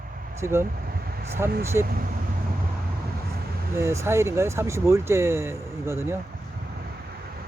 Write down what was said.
지금 34일인가요? 35일째이거든요.